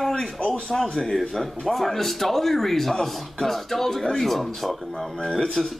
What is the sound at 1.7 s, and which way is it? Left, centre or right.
Speech, centre.